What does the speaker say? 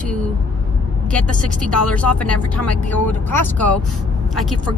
To get the $60 off, and every time I go to Costco, I keep forgetting.